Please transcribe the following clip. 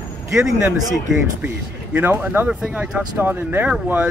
Getting them to see game speed. You know, another thing I touched on in there was